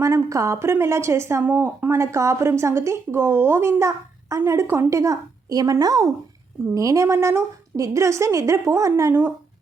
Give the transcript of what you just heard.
మనం కాపురం ఎలా చేస్తామో మన కాపురం సంగతి గోవిందా అన్నాడు కొంటెగా. ఏమన్నావు? నేనేమన్నాను? నిద్ర వస్తే నిద్రపో అన్నాను.